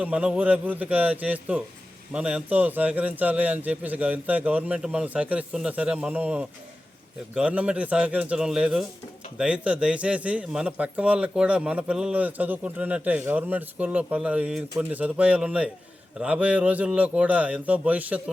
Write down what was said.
మన ఊరు అభివృద్ధి చేస్తూ మనం ఎంతో సహకరించాలి అని చెప్పేసి ఎంత గవర్నమెంట్ మనం సహకరిస్తున్నా సరే మనం గవర్నమెంట్కి సహకరించడం లేదు. దయచేసి మన పక్క వాళ్ళకు కూడా మన పిల్లలు చదువుకుంటున్నట్టే గవర్నమెంట్ స్కూల్లో కొన్ని సదుపాయాలు ఉన్నాయి. రాబోయే రోజుల్లో కూడా ఎంతో భవిష్యత్తు.